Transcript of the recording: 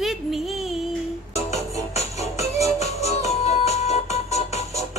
With me.